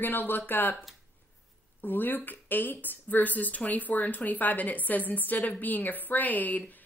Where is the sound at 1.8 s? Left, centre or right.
Left.